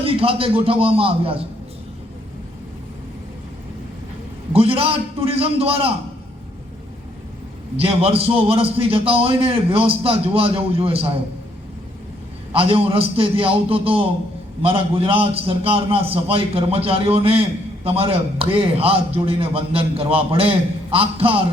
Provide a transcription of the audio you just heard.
ખાતે ગોઠવવામાં આવ્યા છે. ગુજરાત ટુરિઝમ દ્વારા જે વર્ષો વર્ષથી જતા હોય ને, વ્યવસ્થા જોવા જવું જોઈએ સાહેબ. આજે હું રસ્તેથી આવતો તો મારા ગુજરાત સરકારના સફાઈ કર્મચારીઓને તમારે બે હાથ જોડીને વંદન કરવા પડે. આખા.